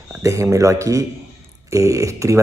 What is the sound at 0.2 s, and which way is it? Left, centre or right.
Speech, right.